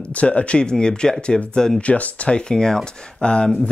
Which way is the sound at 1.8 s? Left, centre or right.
Left.